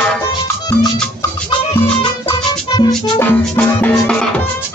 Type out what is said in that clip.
(no speech)